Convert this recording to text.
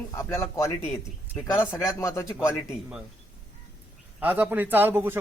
आपल्याला क्वालिटी येते. पिकाला सगळ्यात महत्वाची क्वालिटी. आज आपण ही चाळ बघू शकतो.